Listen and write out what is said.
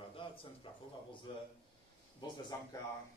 Правда? Центр Кракова, возле замка.